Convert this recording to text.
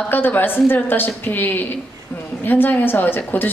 아까도 말씀드렸다시피 현장에서 이제 고두.